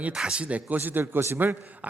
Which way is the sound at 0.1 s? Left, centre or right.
Centre.